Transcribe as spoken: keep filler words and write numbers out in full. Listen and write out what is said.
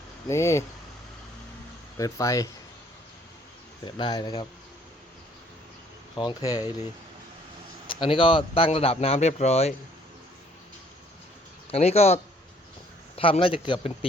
นี่ เปิดไฟ เปิดได้นะครับ ของแท้อีหลี อันนี้ก็ตั้งระดับน้ำเรียบร้อย อันนี้ก็ทำน่าจะเกือบเป็นปี